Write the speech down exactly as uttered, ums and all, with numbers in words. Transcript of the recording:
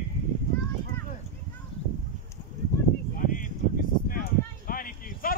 Стани, тръгни с нея, бе. Дай, Ники, за